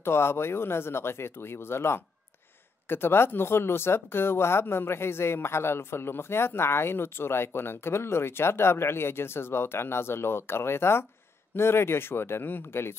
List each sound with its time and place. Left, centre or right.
0.0 s speech: left